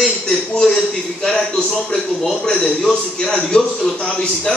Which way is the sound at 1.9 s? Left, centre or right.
Centre.